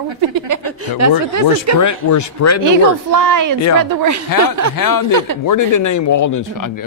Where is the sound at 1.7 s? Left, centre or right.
Left.